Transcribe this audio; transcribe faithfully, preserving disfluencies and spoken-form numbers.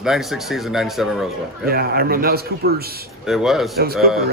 ninety-six season, ninety-seven Rose Bowl. Yep. Yeah, I remember that was Cooper's. It was. That was Cooper, uh,